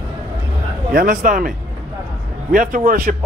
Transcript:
You understand me? We have to worship.